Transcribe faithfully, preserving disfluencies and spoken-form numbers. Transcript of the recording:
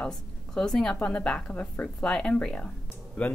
Closing up on the back of a fruit fly embryo.